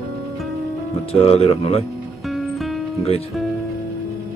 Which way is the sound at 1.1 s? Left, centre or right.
Left.